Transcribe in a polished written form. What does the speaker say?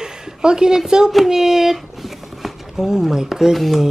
Okay, let's open it. Oh my goodness.